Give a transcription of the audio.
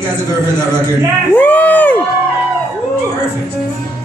You guys have ever heard that record? Yeah! Woo! Perfect.